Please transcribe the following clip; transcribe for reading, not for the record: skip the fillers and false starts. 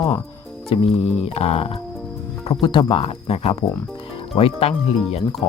จะมี พระพุทธบาทนะครับผม ไว้ตั้งเหรียญขอ